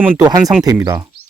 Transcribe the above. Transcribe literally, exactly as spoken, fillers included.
또 한 상태입니다.